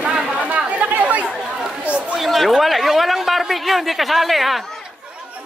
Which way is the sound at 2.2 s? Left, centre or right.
Centre.